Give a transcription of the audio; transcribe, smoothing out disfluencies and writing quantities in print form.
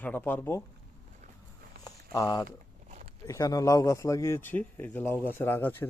পারবো। আর এখানে লাউ গাছ লাগিয়েছি, এই যে লাউ গাছের আগা ছেড়ে।